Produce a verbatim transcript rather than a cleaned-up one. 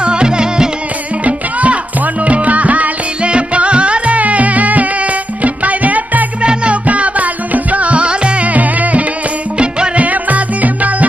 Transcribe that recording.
মনুয়া হালিলে পরে বাইরে থাকবে নৌকা বালু সরে। ওরে মাঝি মালা।